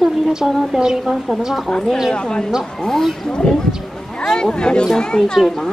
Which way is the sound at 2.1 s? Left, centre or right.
Left.